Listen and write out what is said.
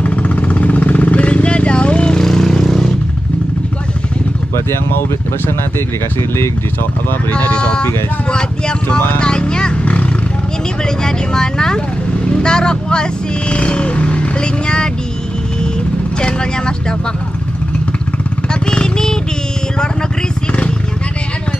Belinya jauh. Buat yang mau pesen nanti dikasih link di belinya di Shopee guys. Buat yang mau tanya ini belinya di mana, ntar aku kasih linknya di channelnya Mas Dava. Tapi ini di luar negeri sih belinya.